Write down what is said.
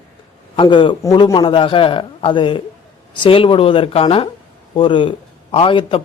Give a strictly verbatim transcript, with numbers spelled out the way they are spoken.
அங்கு முழு மனதாக அது செயல்படுவதற்கான ஒரு ஆயத்த.